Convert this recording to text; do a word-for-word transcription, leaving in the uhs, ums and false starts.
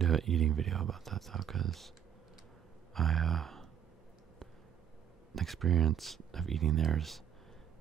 Do an eating video about that though, because I, uh, the experience of eating there is